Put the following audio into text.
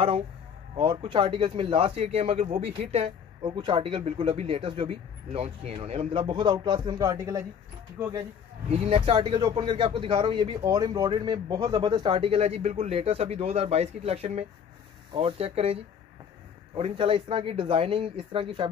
रहा हूँ। और कुछ आर्टिकल्स में लास्ट ईयर के हैं मगर वो भी हिट है, और कुछ आर्टिकल बिल्कुल अभी लेटेस्ट जो भी लॉन्च किए हैं इन्होंने। अल्हम्दुलिल्लाह बहुत आउट क्लास किस्म का आर्टिकल है जी। ठीक हो गया जी। ये जी नेक्स्ट आर्टिकल जो ओपन करके आपको दिखा रहा हूँ, ये भी ऑल एम्ब्रॉयडर्ड में बहुत ज़बरदस्त आर्टिकल है जी, बिल्कुल लेटेस्ट अभी 2022 की कलेक्शन में। और चेक करें जी, और इंशाल्लाह इस तरह की डिज़ाइनिंग, इस तरह की।